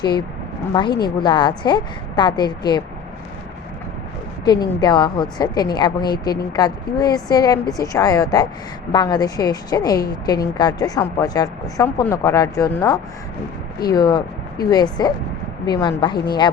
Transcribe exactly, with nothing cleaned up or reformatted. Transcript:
যে বাহিনীগুলো আছে তাদেরকে ট্রেনিং দেওয়া হচ্ছে। ট্রেনিং এবং এই ট্রেনিং কাজ ইউএসএর এমবিসি সহায়তায় বাংলাদেশে এসছেন এই ট্রেনিং কার্য সম্প্রচার সম্পন্ন করার জন্য you USA বিমান বাহিনী।